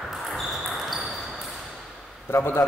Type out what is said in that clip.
Brawo.